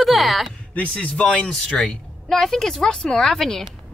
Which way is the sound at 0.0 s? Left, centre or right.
Centre.